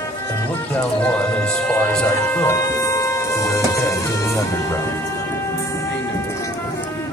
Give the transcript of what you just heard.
And looked down one as far as I could, to where it bent in the undergrowth.